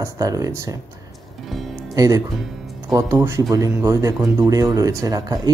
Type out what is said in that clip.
রাস্তা রয়েছে। এই দেখুন কত শিবলিঙ্গ, দেখুন দূরেও রয়েছে রাখা। এই।